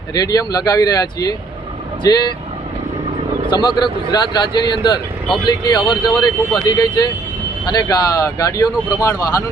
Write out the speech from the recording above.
Radium લગાવી રહ્યા છીએ, જે સમગ્ર ગુજરાત રાજ્યની અંદર પબ્લિકની અવર જવર એ ખૂબ વધી ગઈ છે અને ગાડીઓનું પ્રમાણ, વાહનોનું.